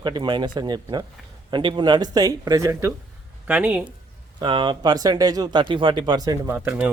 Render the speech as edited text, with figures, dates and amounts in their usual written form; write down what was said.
ఒకటి మైనస్ అని చెప్పిన. అంటే ఇప్పుడు నడుస్తాయి ప్రజెంట్, కానీ పర్సంటేజ్ 30-40% మాత్రమే.